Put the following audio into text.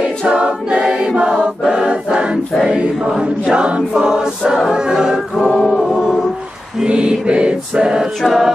Of name, of birth and fame, on John for succour call. He bids their